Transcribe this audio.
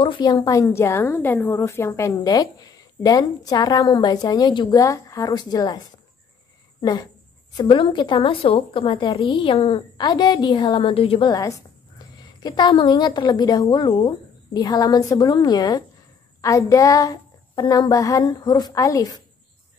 Huruf yang panjang dan huruf yang pendek, dan cara membacanya juga harus jelas. Nah, sebelum kita masuk ke materi yang ada di halaman 17, kita mengingat terlebih dahulu di halaman sebelumnya ada penambahan huruf alif.